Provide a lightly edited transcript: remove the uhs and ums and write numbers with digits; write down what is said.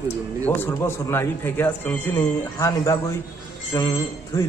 Bosor bosor naiwi phaikha, chwng chini hani bagwi chwng thwi.